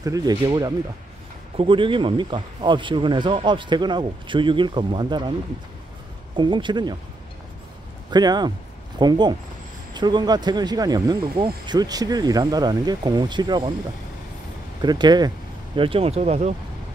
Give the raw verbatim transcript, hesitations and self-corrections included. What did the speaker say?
들을 얘기해 보려 합니다. 구구육이 뭡니까? 아홉 시 출근해서 아홉 시 퇴근하고 주 육 일 근무한다라는 겁니다. 공공칠은요, 그냥 공공 출근과 퇴근 시간이 없는 거고 주 칠 일 일한다라는 게 공공칠이라고 합니다. 그렇게 열정을 쏟아서.